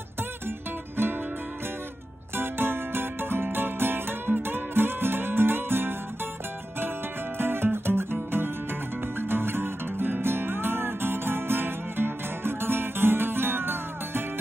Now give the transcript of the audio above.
(no speech)